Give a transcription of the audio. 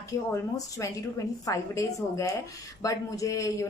के almost 20 to 25 days हो गए, बट मुझे